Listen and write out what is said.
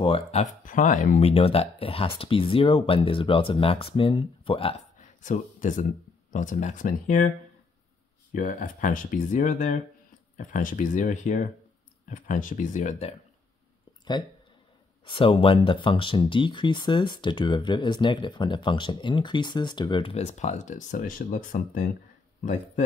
For f prime, we know that it has to be 0 when there's a relative max min for f. So there's a relative max min here. Your f prime should be 0 there. F prime should be 0 here. F prime should be 0 there. Okay? So when the function decreases, the derivative is negative. When the function increases, the derivative is positive. So it should look something like this.